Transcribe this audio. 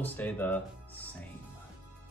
Stay the same.